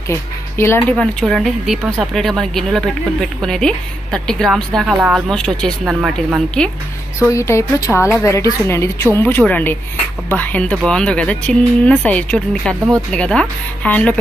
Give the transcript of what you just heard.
Okay, ఇలాంటివి మనకి చూడండి, దీపం సపరేట్గా మన గిన్నెలో పెట్టుకునేది 30 గ్రామ్స్ దాకా అలా ఆల్మోస్ట్ వచ్చేసింది అనమాట ఇది మనకి. సో ఈ టైప్లో చాలా వెరైటీస్ ఉన్నాయండి. ఇది చెంబు చూడండి, అబ్బా ఎంత బాగుందో కదా, చిన్న సైజ్ చూడండి, మీకు అర్థమవుతుంది కదా హ్యాండ్లో.